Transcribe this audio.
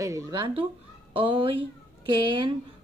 اللي بعده I can.